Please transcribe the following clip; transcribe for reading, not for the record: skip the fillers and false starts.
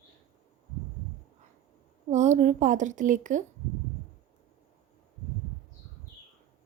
വേറൊരു പാത്രത്തിലേക്ക്.